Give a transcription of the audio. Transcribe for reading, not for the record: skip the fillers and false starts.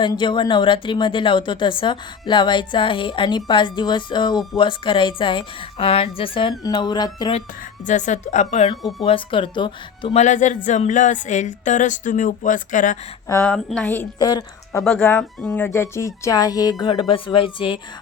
जेव्हा नवरात्रीमध्ये लावतो तसं लावायचं आहे आणि 5 दिवस उपवास करायचा आहे. जसं नवरात्रात जसं आपण उपवास करतो, तुम्हाला जर जमलं असेल तरच तुम्ही उपवास करा, नाही तर बघा, ज्याची इच्छा आहे घट बसवायचे.